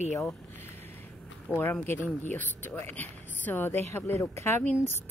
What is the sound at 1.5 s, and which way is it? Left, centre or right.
Speech, right.